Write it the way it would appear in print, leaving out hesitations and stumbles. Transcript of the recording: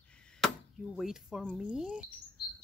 You wait for me.